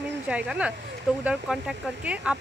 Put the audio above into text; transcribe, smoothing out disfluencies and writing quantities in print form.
मिल जाएगा ना, तो उधर कांटेक्ट करके आप।